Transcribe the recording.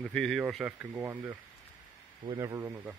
The PTO shaft can go on there. We never run it.